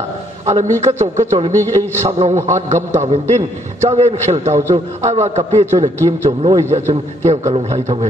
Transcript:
Ala mi ka cho, ka cho le mi ei sang hung hat gam tauvin tin. Chang en khel tau chu, ahivang ka pe chu le kim chom lou jeh chun kei ka lunglhai tho ve.